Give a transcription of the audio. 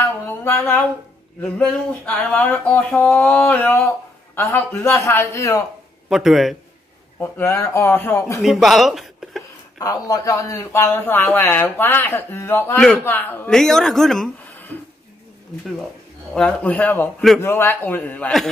Ora tau. Lha saya oso yo. Alhamdulillah saiki yo. Padha ae. Ora oso. Nimpal. Aku maca nimpal selawe, Pak, sedina Pak. Lho, lha iki ora gonem. Ora wis apa? Lho. Yo wae.